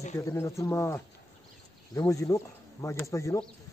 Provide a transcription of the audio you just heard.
ཏེ་ནེ་གནས་ཚུལ་མ་ལེ་མོ་ཞིག་ནོག། མ་རྒྱས་པ་ཞིག་ནོག།